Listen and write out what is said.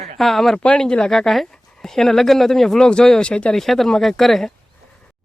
હા, અમારા પરણી ગયેલા કાકા હે. એના લગ્નનો તમે વ્લોગ જોયો છે. અત્યારે ખેતરમાં કંઈક કરે છે.